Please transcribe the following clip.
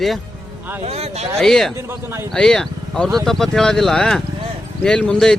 ಅಯ್ಯ ಅಯ್ಯ, ಅವ್ರದ್ದು ತಪ್ಪತ್ ಹೇಳೋದಿಲ್ಲ. ನೀ ಇಲ್ಲಿ ಮುಂದೆ.